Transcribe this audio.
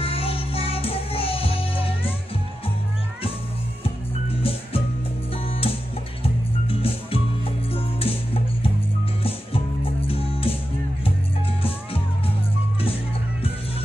ใต้ทะเล